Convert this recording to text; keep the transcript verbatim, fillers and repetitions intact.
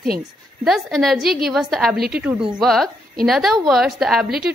things. Thus, energy gives us the ability to do work. In other words, the ability